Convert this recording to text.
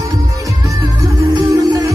(no speech)